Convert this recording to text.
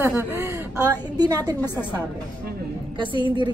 Hindi natin masasabi. Kasi hindi rin.